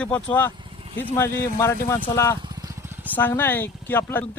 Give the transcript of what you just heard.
पोचवा. हीच माझी मराठी माणसाला सांगणं आहे की आपला.